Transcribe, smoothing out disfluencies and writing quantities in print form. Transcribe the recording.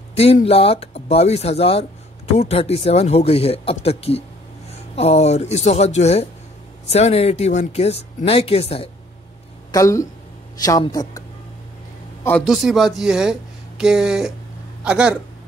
3,22,237 हो गई है अब तक की। और इस वक्त जो है 781 केस नए केस आए कल शाम तक। और दूसरी बात यह है कि अगर